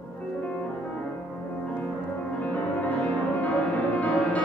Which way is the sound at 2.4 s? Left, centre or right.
Left.